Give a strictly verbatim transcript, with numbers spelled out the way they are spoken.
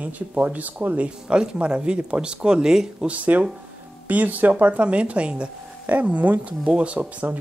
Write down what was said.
Pode escolher. Olha que maravilha, pode escolher o seu piso, seu apartamento ainda. É muito boa essa opção de